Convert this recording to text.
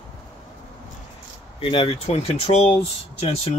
You're gonna have your twin controls, Jensen